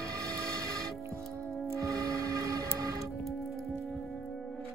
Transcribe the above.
(no speech)